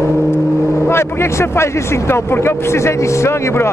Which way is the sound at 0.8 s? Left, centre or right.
Left.